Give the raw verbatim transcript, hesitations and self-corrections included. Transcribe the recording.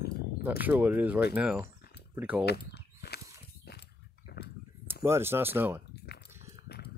Not sure what it is right now. Pretty cold. But it's not snowing.